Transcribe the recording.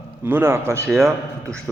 Münakaşaya tutuştular.